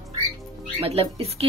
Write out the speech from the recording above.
मतलब इसके।